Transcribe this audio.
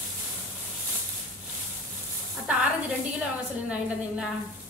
அத்தை orange 2 kilo வாங்க சொல்லியிருந்தேன், வாங்கிட்டு வந்தீங்களா?